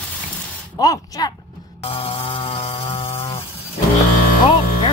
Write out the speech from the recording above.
Oh, shit! Oh, there.